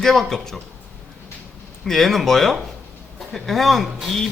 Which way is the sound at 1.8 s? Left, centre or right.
Centre.